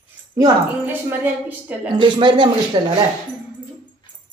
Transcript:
ഇനി വേണോ? ഇംഗ്ലീഷ് മരുന്ന് ഞങ്ങൾക്ക് ഇഷ്ടമല്ല. ഇംഗ്ലീഷ് മരുന്ന് നമുക്ക് ഇഷ്ടമല്ല അല്ലേ?